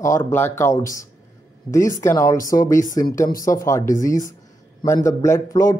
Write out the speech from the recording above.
Or blackouts. These can also be symptoms of heart disease when the blood flow